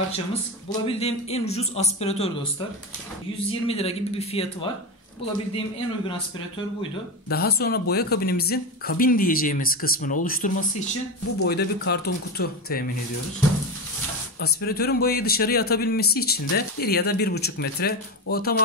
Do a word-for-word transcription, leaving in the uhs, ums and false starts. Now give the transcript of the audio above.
Parçamız bulabildiğim en ucuz aspiratör dostlar. yüz yirmi lira gibi bir fiyatı var. Bulabildiğim en uygun aspiratör buydu. Daha sonra boya kabinimizin kabin diyeceğimiz kısmını oluşturması için bu boyda bir karton kutu temin ediyoruz. Aspiratörün boyayı dışarıya atabilmesi için de bir ya da bir buçuk metre o tam.